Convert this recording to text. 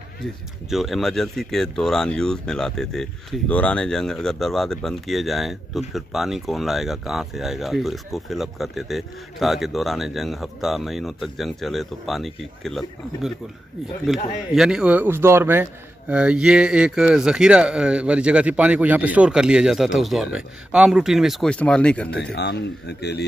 जी। जो इमरजेंसी के दौरान यूज़ में लाते थे। दौरान जंग अगर दरवाजे बंद किए जाएं तो फिर पानी कौन लाएगा, कहाँ से आएगा, तो इसको फिलअप करते थे ताकि दौरान जंग हफ्ता महीनों तक जंग चले तो पानी की किल्लत ना हो। बिल्कुल बिल्कुल, यानी उस दौर में ये एक ज़ख़ीरा वाली जगह थी, पानी को यहाँ पे स्टोर कर लिया जाता था उस दौर में। आम रूटीन में इसको इस्तेमाल नहीं करते थे। आम के लिए।